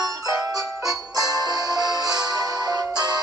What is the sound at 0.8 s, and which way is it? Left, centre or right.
Music, right.